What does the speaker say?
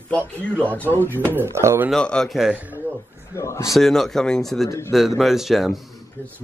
Fuck you lot, I told you, innit? Oh, we're not, okay. So you're not coming to the Modus Jam?